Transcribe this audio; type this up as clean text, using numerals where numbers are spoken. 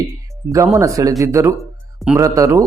ಗಮನ ಸೆಳೆದಿದ್ದರು. ಮೃತರು.